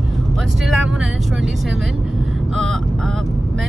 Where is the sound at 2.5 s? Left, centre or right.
Centre.